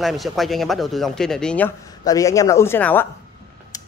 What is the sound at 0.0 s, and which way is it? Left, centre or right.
Speech, centre.